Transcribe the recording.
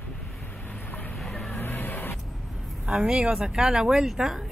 Amigos, acá a la vuelta.